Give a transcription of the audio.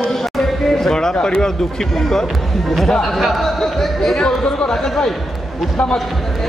बड़ा परिवार दुखी परिवार। रुको रुको रुको राकेश भाई, उठना मत।